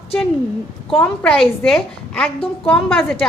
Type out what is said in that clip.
সবচেয়ে কম প্রাইসে, একদম কম বাজেটে।